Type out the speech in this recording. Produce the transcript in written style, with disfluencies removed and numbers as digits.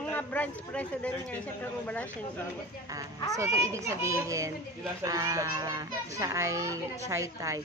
Mga branch president niya siya pero wala siyang So, ibig sabihin, siya ay shy type.